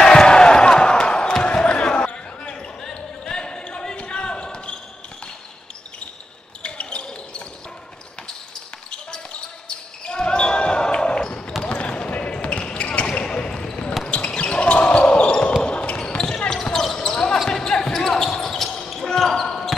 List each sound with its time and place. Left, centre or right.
0.0 s basketball bounce: centre
6.6 s basketball bounce: left
8.9 s basketball bounce: centre